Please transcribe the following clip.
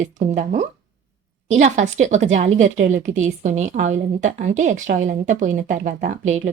చేసుకుందాము. ఇలా ఫస్ట్ ఒక జాలి గరిటెలోకి తీసుకొని ఆయిల్ అంతా అంటే ఎక్స్ట్రా ఆయిల్ అంతా పోయిన తర్వాత ప్లేట్లో.